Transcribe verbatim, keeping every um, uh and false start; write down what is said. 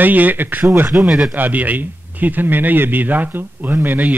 كثو خدومة دت آبيعي كيتن منية بذاته وهن منية.